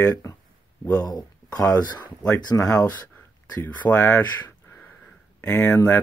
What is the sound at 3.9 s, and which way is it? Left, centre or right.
Speech, left.